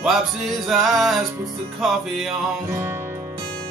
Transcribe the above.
Wipes his eyes, puts the coffee on.